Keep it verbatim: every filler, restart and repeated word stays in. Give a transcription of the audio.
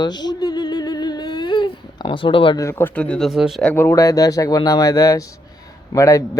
আমার ছোট ভাইটার কষ্ট দিতেছিস, একবার উড়াই দেস, একবার নামাই দেস, বেড়াই।